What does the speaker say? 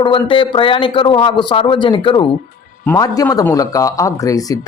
ಕೊಡುವಂತೆ ಪ್ರಯಾಣಿಕರು ಹಾಗೂ ಸಾರ್ವಜನಿಕರು ಮಾಧ್ಯಮದ ಮೂಲಕ ಆಗ್ರಹಿಸಿದ್ದಾರೆ.